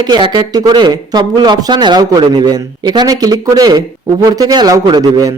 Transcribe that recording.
এক একটি করে সবগুলো অপশন অ্যালাউ করে নেবেন। এখানে ক্লিক করে উপর থেকে অ্যালাউ করে দিবেন।